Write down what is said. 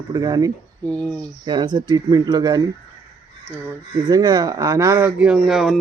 కానీ, క్యాన్సర్ ట్రీట్మెంట్లో కానీ, నిజంగా అనారోగ్యంగా ఉన్న.